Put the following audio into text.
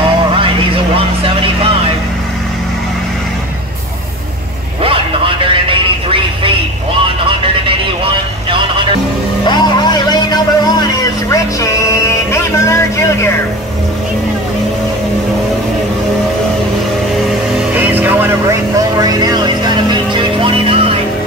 All right, he's at 175. 183 feet, 181, 100. All right, lane number 1 is Richie Niemeyer Jr. He's going a great pull right now. He's got a beat 229.